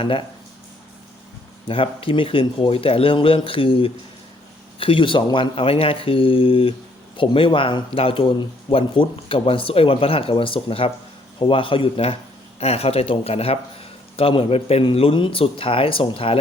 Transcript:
แล้ว นะครับที่ไม่คืนโพยแต่เรื่องคือหยุด 2 วันเอาง่ายๆคือ ผมไม่วางดาวโจนส์วันพุธกับวันศุกร์วันพฤหัสกับวันศุกร์นะครับ เพราะว่าเขาหยุดนะเข้าใจตรงกันนะครับ ก็เหมือนเป็นลุ้นสุดท้ายส่งท้าย